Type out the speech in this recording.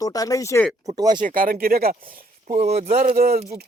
तोटा नाही शे फुटवा शे. कारण की देखा जर.